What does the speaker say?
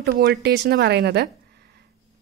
Voltage എന്ന് പറയുന്നത്.